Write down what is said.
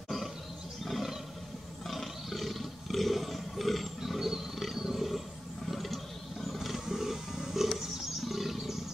(no speech)